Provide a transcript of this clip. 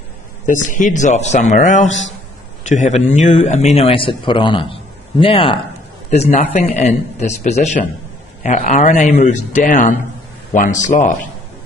This heads off somewhere else to have a new amino acid put on it. Now, there's nothing in this position. Our RNA moves down one slot.